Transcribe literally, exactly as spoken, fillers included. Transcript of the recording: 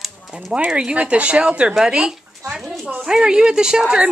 And why are you at the shelter, buddy? Why are you at the shelter?